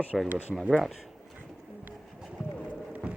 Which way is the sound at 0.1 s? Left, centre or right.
Centre.